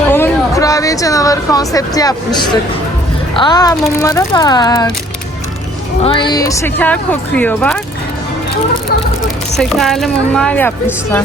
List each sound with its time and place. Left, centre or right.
0.1 s a sound: centre
3.3 s speech: centre
6.1 s speech: centre
9.6 s speech: centre